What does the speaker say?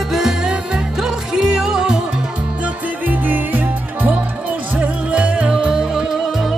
Metohijo, da te vidim poželeo.